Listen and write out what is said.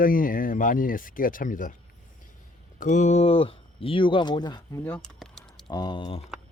굉장히 많이 습기가 찹니다. 그 이유가 뭐냐면요.